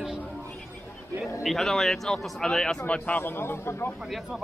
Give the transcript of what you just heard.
Ich hatte aber jetzt auch das allererste Mal Taron im Dunkeln.